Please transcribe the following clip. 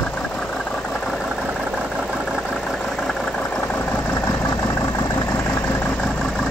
(no speech)